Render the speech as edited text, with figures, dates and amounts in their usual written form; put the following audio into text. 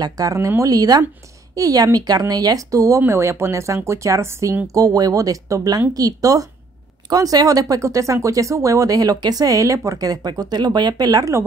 La carne molida. Y ya mi carne ya estuvo. Me voy a poner a sancochar 5 huevos de estos blanquitos. Consejo, después que usted sancoche su huevo, déjelo que se hele, porque después que usted los vaya a pelar, los